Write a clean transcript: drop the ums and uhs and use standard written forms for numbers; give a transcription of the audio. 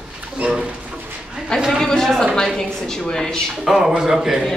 Or? I think it was just a miking situation. Oh, was it? Okay.